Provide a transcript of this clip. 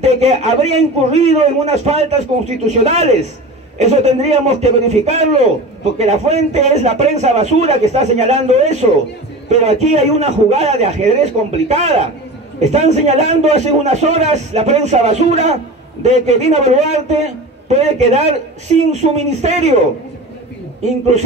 De que habría incurrido en unas faltas constitucionales. Eso tendríamos que verificarlo, porque la fuente es la prensa basura que está señalando eso. Pero aquí hay una jugada de ajedrez complicada. Están señalando hace unas horas la prensa basura de que Dina Boluarte puede quedar sin su ministerio. Inclusive.